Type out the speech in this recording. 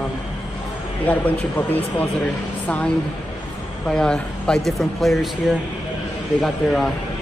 They got a bunch of baseballs that are signed by different players here. They got their